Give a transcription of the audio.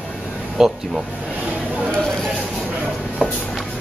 Ottimo.